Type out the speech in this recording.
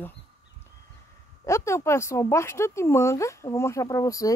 Eu tenho, pessoal, bastante manga. Eu vou mostrar pra vocês.